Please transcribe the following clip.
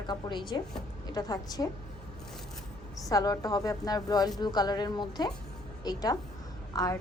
কাপড় এই যে এটা থাকছে, সালোয়ারটা হবে আপনার রয়্যাল ব্লু কালারের মধ্যে এইটা, আর।